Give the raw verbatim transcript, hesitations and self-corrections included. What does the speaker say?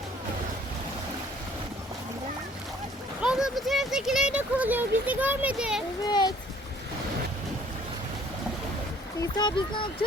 Abla bu taraftakileri de kovalıyor. Bizi görmedi. Evet. Nisa biz ne yapacağız?